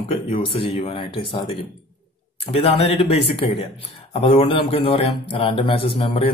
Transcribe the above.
നമുക്ക് യൂസ് ചെയ്യുവാനായിട്ട് സാധിക്കും. അപ്പൊ ഇതാണ് ഇതിന്റെ ബേസിക് ഐഡിയ. അപ്പൊ അതുകൊണ്ട് നമുക്ക് എന്താ പറയാം, random access memory.